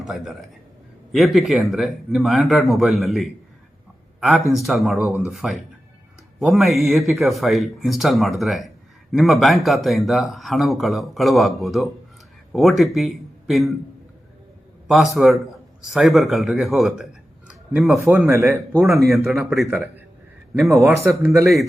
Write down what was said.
ಮಾಡ್ತಾ ಇದ್ದಾರೆ. APK ಅಂದರೆ ನಿಮ್ಮ ಆಂಡ್ರಾಯ್ಡ್ ಮೊಬೈಲ್ನಲ್ಲಿ ಆ್ಯಪ್ ಇನ್ಸ್ಟಾಲ್ ಮಾಡುವ ಒಂದು ಫೈಲ್. ಒಮ್ಮೆ ಈ APK file install ಮಾಡಿದ್ರೆ ನಿಮ್ಮ ಬ್ಯಾಂಕ್ ಖಾತೆಯಿಂದ ಹಣವು ಕಳವಾಗ್ಬೋದು. OTP, pin, password cyber ಕಳ್ಳರಿಗೆ ಹೋಗುತ್ತೆ. ನಿಮ್ಮ ಫೋನ್ ಮೇಲೆ ಪೂರ್ಣ ನಿಯಂತ್ರಣ ಪಡೀತಾರೆ. ನಿಮ್ಮ ವಾಟ್ಸಪ್ನಿಂದಲೇ ಈ.